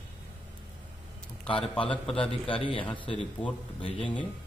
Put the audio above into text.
कार्यपालक पदाधिकारी यहाँ से रिपोर्ट भेजेंगे।